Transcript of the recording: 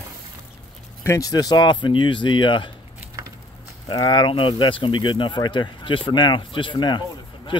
Pinch this off and use the, I don't know if that's going to be good enough right there. Just for now, just for now.